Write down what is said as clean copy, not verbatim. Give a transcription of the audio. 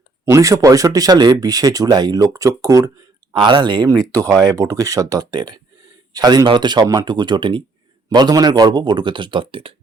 1965 সালে 20শে জুলাই লোকচক্ষুর আড়ালে মৃত্যু হয় বটুকেশ্বর দত্তের। স্বাধীন ভারতের সম্মানটুকু জোটেনি। বর্ধমানের গর্ব বটুকেশ্বর দত্তের।